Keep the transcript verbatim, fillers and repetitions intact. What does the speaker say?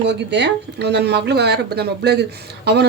ಹೋಗಿದ್ದೆ. ನನ್ನ ಮಗಳು ಯಾರು, ನಾನು ಒಬ್ಬಳೇ ಹೋಗಿದ್ದೆ. ಅವನು.